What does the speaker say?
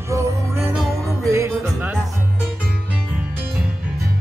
Rolling on the river He's the nuts.